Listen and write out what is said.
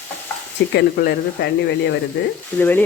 சிக்கனுக்குள்ளே இருந்து தண்ணி வெளியே வருது. இது வெளியே.